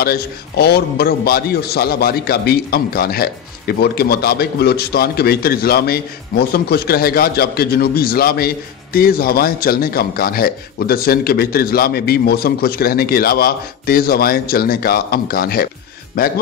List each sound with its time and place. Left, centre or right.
0.0 s a man's voice: left